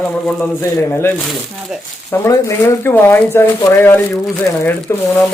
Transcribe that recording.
നമ്മൾ കൊണ്ടുവന്ന് സെയിൽ ചെയ്യണം അല്ലേ ലിസി? അതെ. നമ്മൾ നിങ്ങൾക്ക് വാങ്ങിച്ചാലും കുറെ കാലം യൂസ് ചെയ്യണം. എടുത്ത് മൂന്നാം.